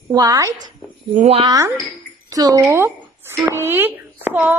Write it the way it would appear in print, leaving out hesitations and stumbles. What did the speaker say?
White. 1, 2, 3, 4.